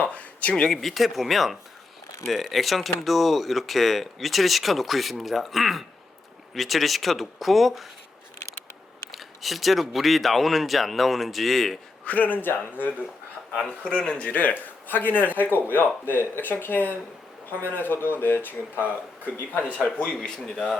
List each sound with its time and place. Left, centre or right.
0.0 s a sound: left
0.7 s speech: centre
9.1 s speech: centre
12.0 s speech: left
14.1 s speech: left
19.5 s speech: left
19.8 s a man's voice: left
20.4 s speech: centre